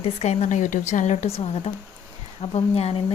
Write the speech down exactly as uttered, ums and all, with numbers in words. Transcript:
Sky എന്ന് പറഞ്ഞ YouTube ചാനലിലോട്ട് സ്വാഗതം. അപ്പം ഞാനിന്ന്.